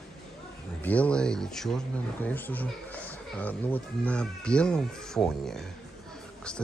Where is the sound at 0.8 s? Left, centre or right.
Centre.